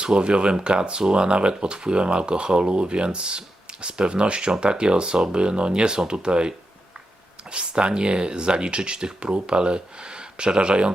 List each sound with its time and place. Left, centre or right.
0.0 s speech: right
7.5 s speech: right